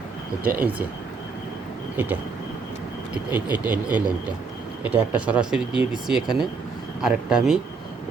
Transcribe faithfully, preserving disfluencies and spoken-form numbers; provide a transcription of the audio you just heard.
এটা এই যে এটা এটা এই লাইনটা, এটা একটা সরাসরি দিয়ে দিছি এখানে, আরেকটা আমি।